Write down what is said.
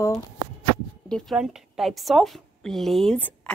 Different types of leaves.